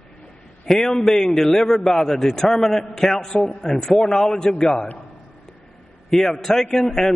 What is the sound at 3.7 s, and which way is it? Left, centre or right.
A man's voice, centre.